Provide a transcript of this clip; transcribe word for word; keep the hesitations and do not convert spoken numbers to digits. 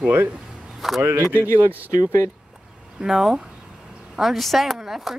What? Why did I do Do you think he looks stupid? No. I'm just saying when I first.